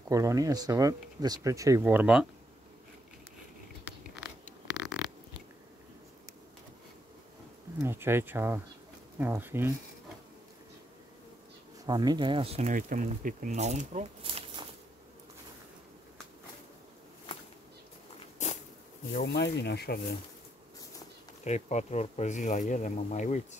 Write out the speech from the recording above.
Colonie, să văd despre ce-i vorba. Deci aici va fi familia. Ia să ne uităm un pic înăuntru. Eu mai vin așa de 3-4 ori pe zi la ele, mă mai uit.